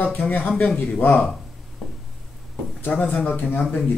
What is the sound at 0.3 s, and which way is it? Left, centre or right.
Speech, left.